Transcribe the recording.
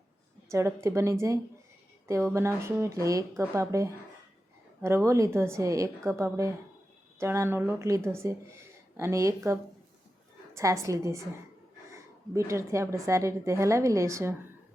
ઝડપથી બની જાય તેવો બનાવશું. એટલે 1 કપ આપણે રવો લીધો છે, 1 કપ આપણે ચણાનો લોટ લીધો છે અને 1 કપ છાશ લીધી છે. બીટરથી આપણે સારી રીતે હલાવી લઈશું.